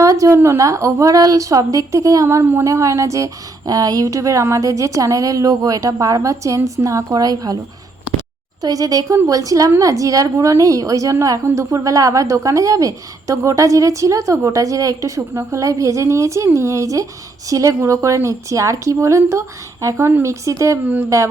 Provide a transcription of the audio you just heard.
জন্য না, ওভারঅল সব দিক থেকেই আমার মনে হয় না যে ইউটিউবের আমাদের যে চ্যানেলের লোগো এটা বারবার চেঞ্জ না করাই ভালো। তো এই যে দেখুন, বলছিলাম না জিরার গুঁড়ো নেই, ওই জন্য এখন দুপুরবেলা আবার দোকানে যাবে, তো গোটা জিরে ছিল, তো গোটা জিরে একটু শুকনো খোলায় ভেজে নিয়েছি, নিয়ে এই যে শিলে গুঁড়ো করে নিচ্ছি। আর কি বলুন তো, এখন মিক্সিতে।